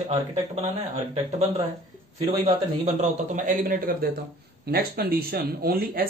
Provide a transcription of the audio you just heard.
Architect बनाना है, architect बन रहा है, फिर वही बात है, नहीं बन रहा होता तो मैं एलिमिनेट कर देता। Next condition, only S।